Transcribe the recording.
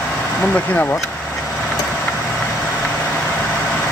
Bundakine bak.